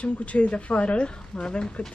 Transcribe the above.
Cu cei de afară, mai avem cât?